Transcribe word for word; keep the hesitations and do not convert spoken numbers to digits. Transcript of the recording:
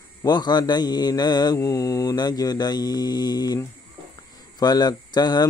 وهديناه نجدين. فلاقتحم.